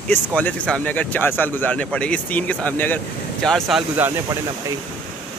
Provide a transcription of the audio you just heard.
इस कॉलेज के सामने अगर 4 साल गुजारने पड़े, इस सीन के सामने अगर 4 साल गुजारने पड़े ना भाई।